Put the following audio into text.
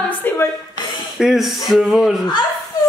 Snimaj. Isuse Bože.